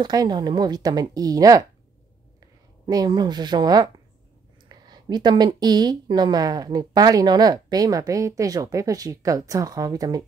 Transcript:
Cái nó mua vitamin E nữa nên mình sử dụng á vitamin E nó mà nửa ba li nó nữa bé mà bé tê rồi bé phải chỉ cỡ cho họ vitamin.